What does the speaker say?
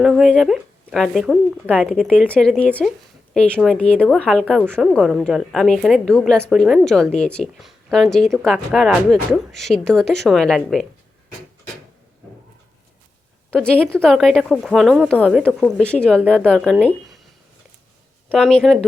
হয়ে যাবে। আর দেখুন গায়ে থেকে তেল ছেড়ে দিয়েছে। এই সময় দিয়ে দেবো হালকা উষম গরম জল। আমি এখানে 2 গ্লাস পরিমাণ জল দিয়েছি, কারণ যেহেতু কাঁকড়া আর আলু একটু সিদ্ধ হতে সময় লাগবে। তো যেহেতু তরকারিটা খুব ঘন মতো হবে, তো খুব বেশি জল দেওয়ার দরকার নেই। তো আমি এখানে